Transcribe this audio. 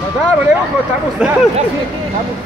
Tá, valeu, tá mostrando.